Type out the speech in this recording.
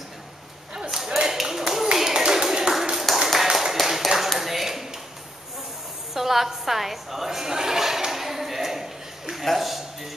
That was good English. Did you catch her name? Solaxai. Solaxai. Okay. And did you